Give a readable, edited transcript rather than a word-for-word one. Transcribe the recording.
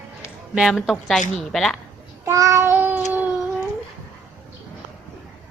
แมวมันตกใจหนีไปละ ไก่